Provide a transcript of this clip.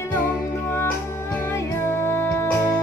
Lawm nuai a.